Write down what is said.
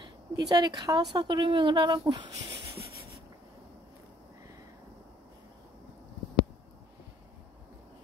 네 자리 가서 그루밍을 하라고.